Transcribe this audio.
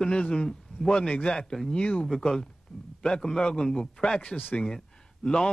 Wasn't exactly new because black Americans were practicing it long.